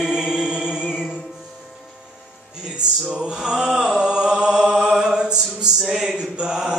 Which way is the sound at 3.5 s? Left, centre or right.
Centre.